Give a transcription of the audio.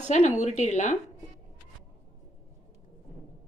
நம்ம உருட்டிடலாம்.